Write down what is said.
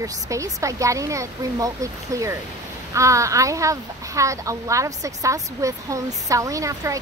Your space by getting it remotely cleared. I have had a lot of success with homes selling after I